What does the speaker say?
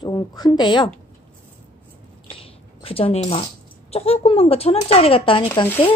좀 큰데요. 그 전에 막 조그만 거 1,000원짜리 갖다 하니까.